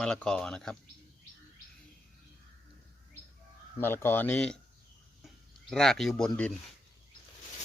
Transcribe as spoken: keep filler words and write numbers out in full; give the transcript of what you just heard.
มะละกอนะครับ มะละกอนี้ รากอยู่บนดิน